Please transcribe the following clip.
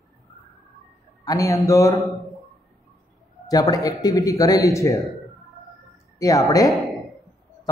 આની અંદર જે આપણે એક્ટિવિટી કરેલી છે એ આપણે.